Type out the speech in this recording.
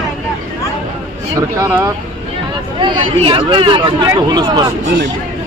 ಸರ್ಕಾರ ಇದನ್ನ ಯಾವ್ಯಾವುದೋ ರಾಜ್ಯಕ್ಕೆ ಹೋಲಿಸಬಾರದು.